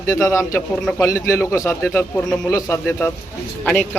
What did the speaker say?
देतात, आमच्या पूर्ण कॉलनीतले लोक साथ देतात, पूर्ण मुलं साथ देतात आणि.